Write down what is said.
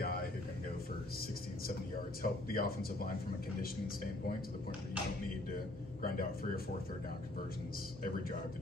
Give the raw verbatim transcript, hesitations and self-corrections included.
Guy who can go for sixty and seventy yards help the offensive line from a conditioning standpoint to the point where you don't need to grind out three or four third down conversions every drive to